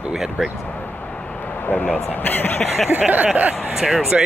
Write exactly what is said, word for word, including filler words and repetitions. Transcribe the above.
But we had to break his heart. Let him know it's not coming. Terrible. So.